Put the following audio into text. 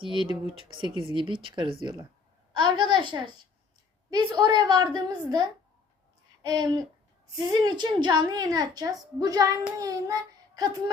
7.30-8 gibi çıkarız yola. Arkadaşlar, biz oraya vardığımızda sizin için canlı yayın açacağız. Bu canlı yayına katılmak